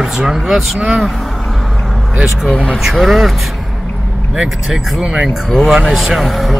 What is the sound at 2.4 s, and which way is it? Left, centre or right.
Speech, left.